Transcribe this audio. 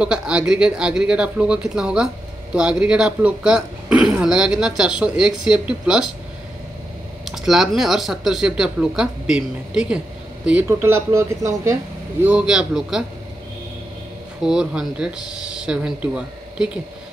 का एग्रीगेट आप लोगों का कितना होगा, तो एग्रीगेट आप लोग का लगा कितना 401 CFT plus slab में और 70 CFT आप लोग का बीम में, ठीक है। तो ये टोटल आप लोग का कितना हो गया, ये हो गया आप लोग का 471, ठीक है।